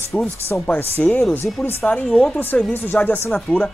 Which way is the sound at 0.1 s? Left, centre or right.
Centre.